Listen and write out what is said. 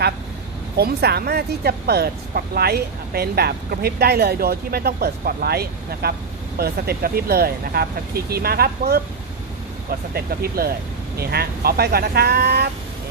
ครับ ผมสามารถที่จะเปิดสปอตไลท์เป็นแบบกระพริบได้เลย โดยที่ไม่ต้องเปิดสปอตไลท์นะครับ เปิดสเต็ปกระพริบเลยนะครับขี่มาครับปึ๊บ กดสเต็ปกระพริบเลยนี่ฮะขอไปก่อนนะครับ